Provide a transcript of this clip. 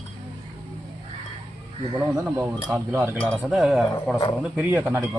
இது போல் வந்து நம்ம ஒரு 1/4 கிலோ 1/2 கிலோ ரசத்தை போட சொல்ல வந்து பெரிய கண்ணாடி.